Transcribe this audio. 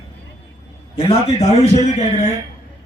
எல்லாத்தையும் தயவு செய்து கேட்கிறேன்.